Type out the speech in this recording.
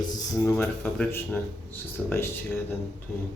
Jest numer fabryczny 321. Tu.